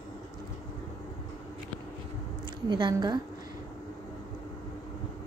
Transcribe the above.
ఈ విధంగా.